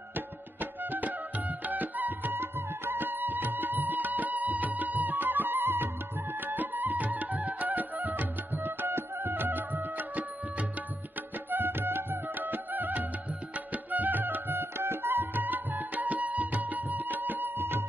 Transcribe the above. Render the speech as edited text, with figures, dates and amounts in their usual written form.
(no speech)